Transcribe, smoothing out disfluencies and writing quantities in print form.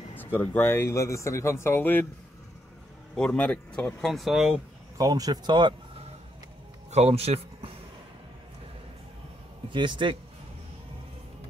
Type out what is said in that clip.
It's got a grey leather center console lid, automatic type console, column shift type, column shift gear stick.